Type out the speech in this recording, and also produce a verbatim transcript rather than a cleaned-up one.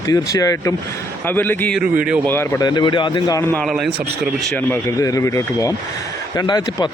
തീർച്ചയായിട്ടും അവരിലേക്ക് ഈ ഒരു വീഡിയോ ഉപകാരപ്പെട്ടത്. എന്റെ വീഡിയോ ആദ്യം കാണുന്ന ആളുകളെയും സബ്സ്ക്രൈബ് ചെയ്യാൻ മറക്കരുത്. എന്റെ വീഡിയോട്ട് പോകാം. രണ്ടായിരത്തി.